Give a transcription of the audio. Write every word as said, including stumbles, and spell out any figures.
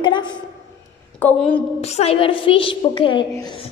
Minecraft con un Cyberfish porque.